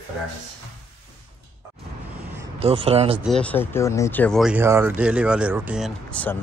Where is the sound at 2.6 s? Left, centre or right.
Centre.